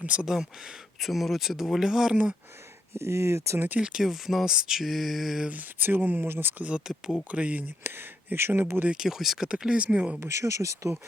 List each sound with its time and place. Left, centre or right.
0.0 s speech: centre
0.9 s speech: centre
2.9 s speech: right
3.8 s speech: centre
5.5 s speech: right
6.7 s speech: centre
7.9 s speech: right
8.9 s speech: centre
10.2 s speech: right